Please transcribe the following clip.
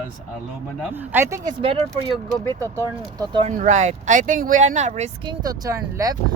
Aluminum. I think it's better for you, Gobi, to turn right. I think we are not risking to turn left.